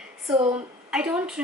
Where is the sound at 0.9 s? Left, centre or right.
Centre.